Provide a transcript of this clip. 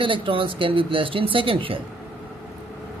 Electrons can be placed in second shell.